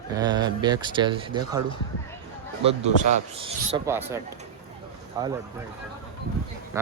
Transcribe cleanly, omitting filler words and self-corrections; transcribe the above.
Back stage દેખાડું, બધું સાફ સપાસટ હાલત જાય છે.